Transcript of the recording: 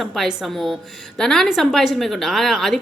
సంపాదిస్తాము. ధనాన్ని సంపాదించడమే కాకుండా అది.